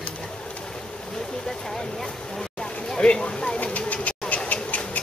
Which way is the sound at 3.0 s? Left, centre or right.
Left.